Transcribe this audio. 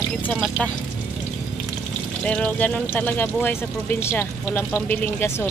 Sakit sa mata. Pero ganun talaga buhay sa probinsya. Walang pambiling gasol.